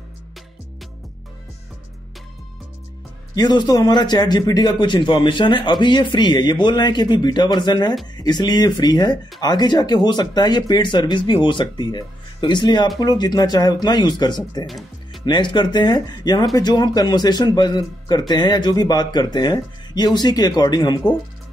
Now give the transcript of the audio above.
ये दोस्तों हमारा चैट जीपीटी का कुछ इन्फॉर्मेशन है। अभी ये फ्री है, ये बोल रहे हैं कि अभी बीटा वर्जन है इसलिए ये फ्री है, आगे जाके हो सकता है ये पेड सर्विस भी हो सकती है, तो इसलिए आपको लोग जितना चाहे उतना यूज कर सकते हैं। नेक्स्ट करते हैं, यहाँ पे जो हम कन्वर्सेशन करते हैं या जो भी बात करते हैं ये उसी के अकॉर्डिंग हमको।